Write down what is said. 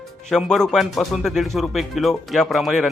100 रुपयांपासून ते 150 रुपये किलो याप्रमाणे.